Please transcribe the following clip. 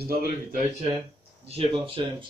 Dzień dobry, witajcie. Dzisiaj Wam chciałem